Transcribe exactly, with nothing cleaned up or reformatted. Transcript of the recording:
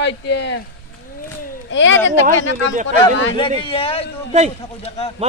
এতিয়া। এ তেন্তে কেনে কাম কৰা? তাই।